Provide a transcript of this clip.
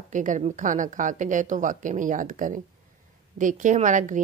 आपके घर में खाना खा के जाए तो वाकई में याद करें। देखिए हमारा ग्रीन।